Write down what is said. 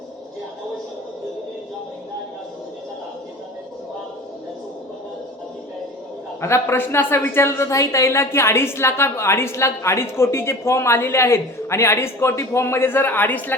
जे अनावश्यक पद्धतीने ज्या महिला या योजनेचा लाभ घेतात आहेत किंवा त्यांचं उत्पन्न अधिक आहे ते कमी. आता प्रश्न असा विचारला जात आहे ताईला की 2.5 लाख, 2.5 लाख, 2.5 कोटीचे फॉर्म आलेले आहेत आणि 2.5 कोटी फॉर्ममध्ये जर 2.5 लाख.